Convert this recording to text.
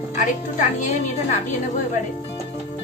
আর একটু টানিয়ে আমি এটা নামিয়ে নেবো এবারে।